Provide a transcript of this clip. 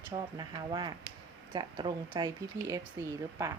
ชอบนะคะว่า จะตรงใจพี่ๆ FC หรือเปล่า